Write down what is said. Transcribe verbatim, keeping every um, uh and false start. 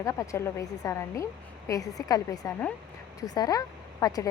పచ్చడిలో వేసేసానండి. వేసేసి కలిపేసాను. చూసారా పచ్చడి.